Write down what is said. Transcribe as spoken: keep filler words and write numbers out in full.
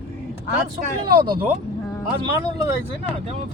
काल सुकलेला होता तो. हा. आज मानूरला जायचंय ना, त्यामुळे.